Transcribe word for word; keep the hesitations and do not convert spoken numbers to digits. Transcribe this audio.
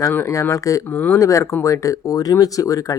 ഞമ്മൾക്ക് മൂന്ന് പേർക്കും പോയിട്ട് ഒരുമിച്ച് ഒരു കളി.